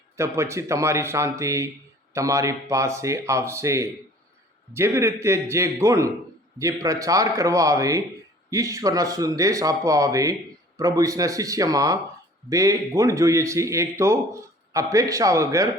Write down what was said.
તો પછી તમારી શાંતિ તમારી પાસે આવશે. જેવી રીતે જે ગુણ જે પ્રચાર કરવા આવે, ઈશ્વરના સંદેશ આપવા આવે, પ્રભુ ઈસુના શિષ્યમાં બે ગુણ જોઈએ છે. એક તો અપેક્ષા વગર.